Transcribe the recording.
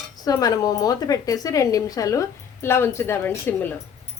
So మనము మూత పెట్టేసి 2 నిమిషాలు ఇలా ఉంచుదామండి సిమ్లో.